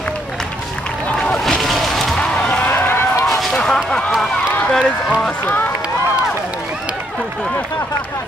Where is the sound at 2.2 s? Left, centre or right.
Left.